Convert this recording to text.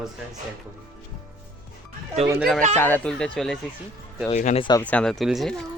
Share করবো। তো বন্ধুরা, আমরা চাঁদা তুলতে চলে এসেছি। তো এখানে সব চাঁদা তুলছে।